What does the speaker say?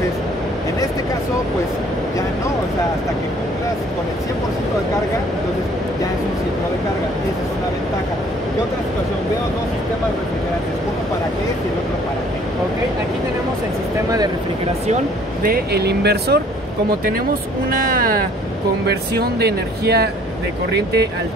En este caso, pues ya no, o sea, hasta que cumplas con el 100% de carga, entonces ya es un ciclo de carga. Esa es una ventaja. ¿Qué otra situación? Veo dos sistemas refrigerantes, uno para qué es y el otro para qué. Ok, aquí tenemos el sistema de refrigeración del inversor. Como tenemos una conversión de energía de corriente